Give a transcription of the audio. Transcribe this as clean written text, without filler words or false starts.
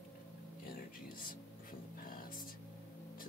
Energies from the past to